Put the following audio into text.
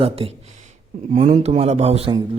जाते, म्हणून तुम्हाला भाव सांगितलं.